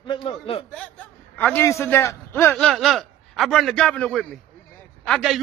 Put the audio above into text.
Look, look, look. I give you some that. Look, look, look. I brought the governor with me. I gave you.